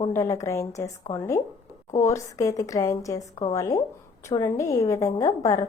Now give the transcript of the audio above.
ఉండేలా గ్రైండ్ చేసుకోండి. కోర్స్కి అయితే గ్రైండ్ చేసుకోవాలి. చూడండి, ఈ విధంగా.